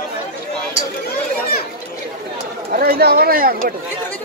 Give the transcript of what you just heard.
अरे इधर आओ ना यहाँ।